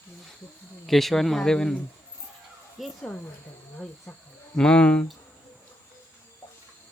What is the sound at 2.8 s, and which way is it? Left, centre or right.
Speech, centre.